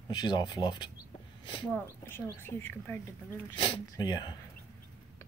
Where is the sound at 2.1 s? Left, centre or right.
Centre.